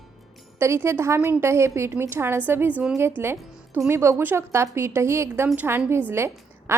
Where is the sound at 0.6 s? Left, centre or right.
Right.